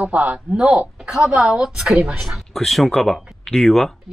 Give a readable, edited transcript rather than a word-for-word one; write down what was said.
ファーのカバーを作りました。クッションカバー。理由は？